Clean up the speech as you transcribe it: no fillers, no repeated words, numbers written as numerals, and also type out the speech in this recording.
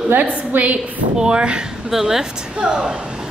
Let's wait for the lift.